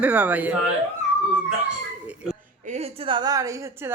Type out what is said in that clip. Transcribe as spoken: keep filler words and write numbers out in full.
বাবা, এই হচ্ছে দাদা আর এই হচ্ছে।